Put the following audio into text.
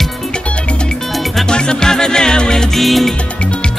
Akwasa pavene wedi.